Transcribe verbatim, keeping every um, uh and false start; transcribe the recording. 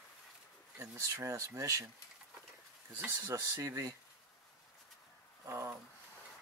In this transmission, because this is a C V um,